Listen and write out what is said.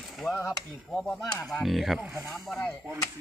หัวครับปีกหัวบ่มาบาด นี่ครับ ลงสนามบ่ได้